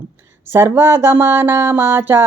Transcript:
సర్వాగమానామాచార్యో.